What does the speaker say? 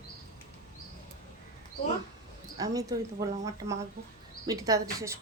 আমি তো ওই তো বললাম আমারটা মাখবো, মিটি তাড়াতাড়ি শেষ।